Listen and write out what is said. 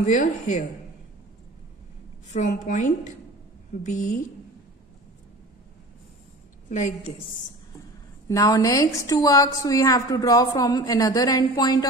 Somewhere here, from point B like this. Now next two arcs we have to draw from another end point.